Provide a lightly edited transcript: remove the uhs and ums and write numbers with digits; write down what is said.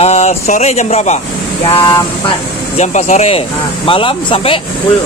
Sore jam berapa? Jam 4. Jam 4 sore. Malam sampai? 10.